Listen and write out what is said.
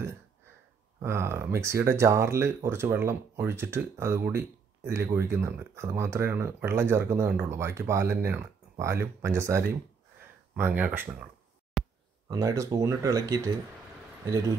മിക്സിയുടെ ജാറിൽ കുറച്ച് വെള്ളം ഒഴിച്ചിട്ട് അതുകൂടി ഇതിലേക്ക് ഒഴിക്കുന്നുണ്ട്. അത് മാത്രമേ വെള്ളം ചേർക്കുന്നത് കണ്ടുള്ളൂ. ബാക്കി പാൽ തന്നെയാണ്. പാലും പഞ്ചസാരയും മാങ്ങാ കഷ്ണങ്ങളും നന്നായിട്ട് സ്പൂണിട്ട് ഇളക്കിയിട്ട് അതിന്റെ രുചി.